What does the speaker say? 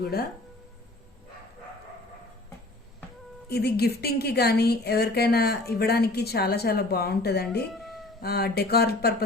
కూడా. ఇది గిఫ్టింగ్కి కానీ ఎవరికైనా ఇవ్వడానికి చాలా చాలా బాగుంటుందండి. Decor purpose.